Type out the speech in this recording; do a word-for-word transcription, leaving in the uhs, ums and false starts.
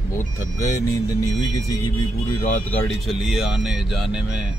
बहुत थक गए, नींद नहीं हुई किसी की भी, पूरी रात गाड़ी चली है आने जाने में।